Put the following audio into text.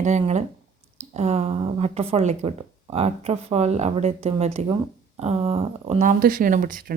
ഞങ്ങൾ വാട്ടർഫോളിലേക്ക് വിട്ടു. വാട്ടർഫോൾ അവിടെ എത്തുമ്പോഴത്തേക്കും ഒന്നാമത് ക്ഷീണം പിടിച്ചിട്ടുണ്ട്.